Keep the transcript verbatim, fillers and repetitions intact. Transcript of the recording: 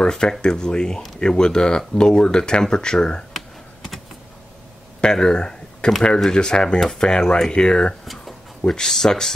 Effectively. It would uh, lower the temperature better compared to just having a fan right here, which sucks.